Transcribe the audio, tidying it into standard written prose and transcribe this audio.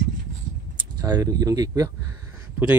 자, 이런 게 있고요. 도장이.